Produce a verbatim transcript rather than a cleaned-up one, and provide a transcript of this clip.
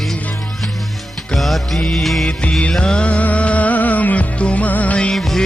কাটিয়ে দিলাম তোমায়।